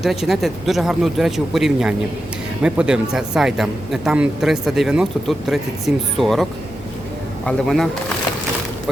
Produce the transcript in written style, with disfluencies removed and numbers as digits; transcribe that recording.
До речі, знаєте, дуже гарно, до речі, у порівнянні. Ми подивимося, сайда, там 390, тут 37,40. Але вона.